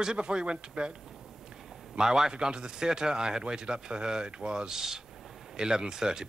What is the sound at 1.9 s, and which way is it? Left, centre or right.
A man's voice, centre.